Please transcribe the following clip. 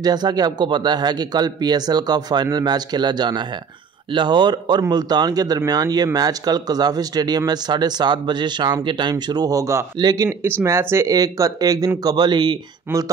जैसा कि आपको पता है कि कल PSL का फाइनल मैच खेला जाना है। लाहौर और मुल्तान के दरमियान ये मैच कल कज़ाफ़ी स्टेडियम में 7:30 बजे शाम के टाइम शुरू होगा। लेकिन इस मैच से एक दिन कबल ही मुल्तान।